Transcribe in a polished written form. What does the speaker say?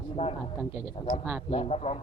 ซึ่งอาจตั้งใจจะทำ15 เพลง